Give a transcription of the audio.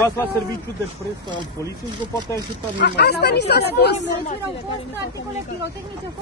La serviciul de presă al poliției vă poate ajuta. Asta ni s-a spus. Au fost articole pirotehnice.